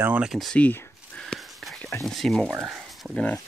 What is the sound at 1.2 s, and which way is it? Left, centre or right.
Whispering, centre.